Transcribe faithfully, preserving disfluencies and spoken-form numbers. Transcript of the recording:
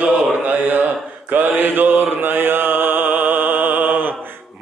Коридорная, коридорная.